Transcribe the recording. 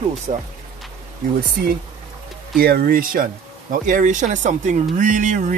Closer, you will see aeration. Now aeration is something really,